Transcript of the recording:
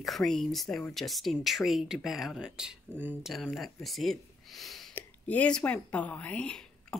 Creams. They were just intrigued about it, and that was it. Years went by.